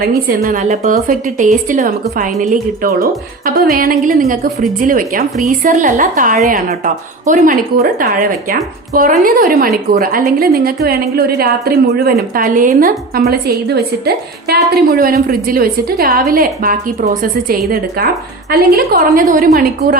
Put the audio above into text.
ഇറങ്ങി ചെന്ന് നല്ല പെർഫെക്റ്റ് ടേസ്റ്റിൽ നമുക്ക് ഫൈനലി കിട്ടുള്ളൂ. അപ്പോൾ വേണമെങ്കിൽ നിങ്ങൾക്ക് ഫ്രിഡ്ജിൽ വെക്കാം, ഫ്രീസറിലല്ല, താഴെയാണ് കേട്ടോ. 1 മണിക്കൂർ താഴെ വെക്കാം, കുറഞ്ഞത് 1 മണിക്കൂർ. അല്ലെങ്കിൽ നിങ്ങൾക്ക് വേണമെങ്കിൽ ഒരു രാത്രി മുഴുവനും തലേന്ന് നമ്മൾ ചെയ്ത് വെച്ചിട്ട് രാത്രി മുഴുവനും ഫ്രിഡ്ജിൽ വെച്ചിട്ട് രാവിലെ ബാക്കി പ്രോസസ്സ് ചെയ്തെടുക്കാം. അല്ലെങ്കിൽ കുറഞ്ഞത് 1 മണിക്കൂർ.